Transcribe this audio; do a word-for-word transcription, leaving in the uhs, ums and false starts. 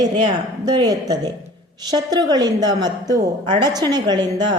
ಧೈರ್ಯ ದೊರೆಯುತ್ತದೆ. ಶತ್ರುಗಳಿಂದ ಮತ್ತು ಅಡಚಣೆಗಳಿಂದ.